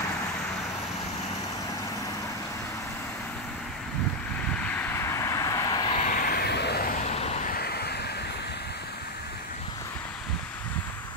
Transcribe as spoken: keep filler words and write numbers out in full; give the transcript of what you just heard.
(no speech)